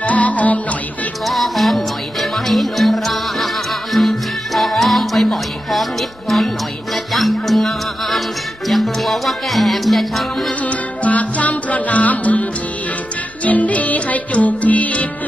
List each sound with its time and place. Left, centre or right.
0.0 s music: left
1.2 s music: centre
10.6 s music: left